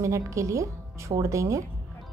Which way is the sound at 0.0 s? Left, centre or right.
Right.